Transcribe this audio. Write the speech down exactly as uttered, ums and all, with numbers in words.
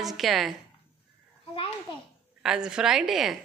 आज क्या है? आज फ्राइडे है।